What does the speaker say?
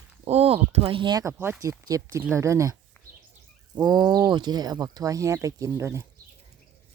โอ้ บักถั่วแฮกับพ่อจิตเจ็บกินเลยด้วยเนี่ย โอ้ จะได้เอาบักถั่วแฮไปกินด้วยเนี่ย